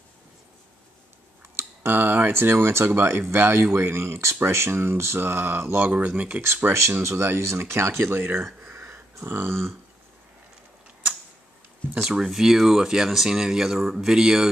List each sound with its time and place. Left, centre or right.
1.9 s speech: right
2.3 s speech: right
5.8 s speech: right
6.4 s speech: right
8.2 s speech: right
8.7 s a sound: right
12.0 s speech: centre